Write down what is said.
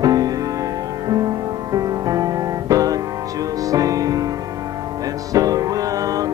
Dear. But you'll see, and so will.